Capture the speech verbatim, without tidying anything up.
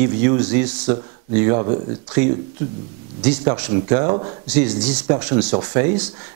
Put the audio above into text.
Give you this, uh, you have a three two dispersion curve, this dispersion surface.